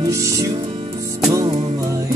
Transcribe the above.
Shoes.